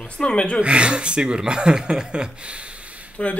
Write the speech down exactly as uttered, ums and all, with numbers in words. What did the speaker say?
No, međutim, Sigurno. To je.